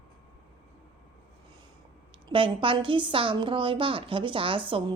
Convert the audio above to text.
แบ่งปันที่ 300 บาทค่ะพี่จ๋าสม